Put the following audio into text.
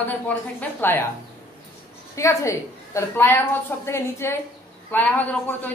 পরে থাকবে প্লায়া। ঠিক আছে, তাহলে প্লায়ার হ্রদ সব থেকে নিচে, প্লায়া হ্রদের ওপরে তৈরি।